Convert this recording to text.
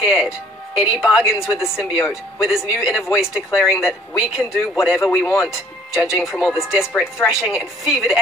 Scared. Eddie bargains with the symbiote, with his new inner voice declaring that we can do whatever we want. Judging from all this desperate thrashing and fevered